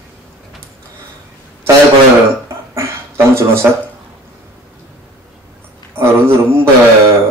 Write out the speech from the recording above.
தயாரிப்பாளர் தமிழ்ச்செல்வன் சார், அவர் வந்து ரொம்ப